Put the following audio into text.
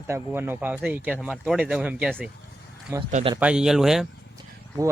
ગુવારનો ભાવ છે એ ક્યાં છે, મારે તોડી જવું એમ ક્યાં છે. મસ્ત અત્યારે પાકી ગયેલું છે. ગુવાર.